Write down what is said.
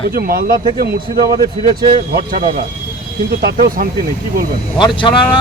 বলছি, মালদা থেকে মুর্শিদাবাদে ফিরেছে ঘর ছাড়ারা, কিন্তু তাতেও শান্তি নেই, কি বলবেন? ঘর ছাড়ারা।